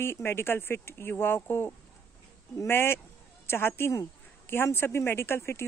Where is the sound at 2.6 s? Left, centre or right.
Left.